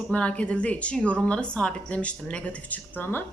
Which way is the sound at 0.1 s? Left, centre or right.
Left.